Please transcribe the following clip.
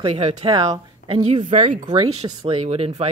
Hotel, and you very graciously would invite